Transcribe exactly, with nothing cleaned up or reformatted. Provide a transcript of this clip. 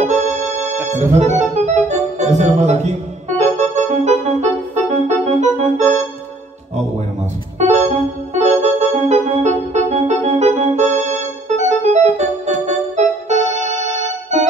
Elefante. Ese nomás de aquí. All the way nomás.